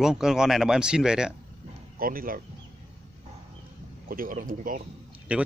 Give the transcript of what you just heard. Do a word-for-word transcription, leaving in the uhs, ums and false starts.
Đúng không? Con con này là bọn em xin về đấy ạ. Con này là có chữ ở bụng to rồi. Để có.